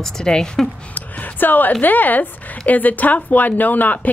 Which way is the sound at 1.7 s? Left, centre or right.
Left.